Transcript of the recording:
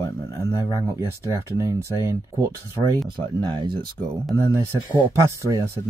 Appointment, and they rang up yesterday afternoon saying 2:45. I was like, no, he's at school. And then they said 3:15. I said,